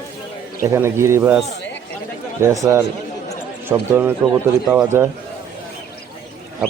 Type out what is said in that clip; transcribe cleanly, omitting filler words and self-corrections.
এখানে গিরিবাজ, রেসার সব ধরনের কবুতরই পাওয়া যায়।